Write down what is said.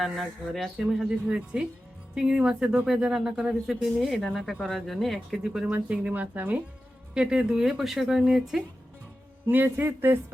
রান্নাঘরে আজকে আমি হাজির হয়েছি চিংড়ি মাছের দো পেঁয়াজা রান্না করার রেসিপি নিয়ে। এই রান্নাটা করার জন্য 1 কেজি পরিমাণ চিংড়ি মাছ আমি কেটে ধুয়ে পরিষ্কার করে নিয়েছি।